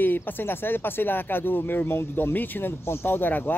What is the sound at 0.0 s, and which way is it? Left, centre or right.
Speech, left.